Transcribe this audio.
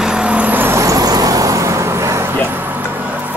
Yeah.